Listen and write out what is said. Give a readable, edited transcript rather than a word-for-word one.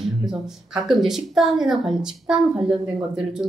그래서 가끔 이제 식단 관련된 것들을 좀.